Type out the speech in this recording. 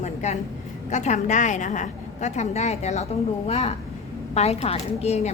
มือนกันก็ทำได้นะคะ ก็ทำได้แต่เราต้องดูว่า ปลายขากางเกงเนี่ย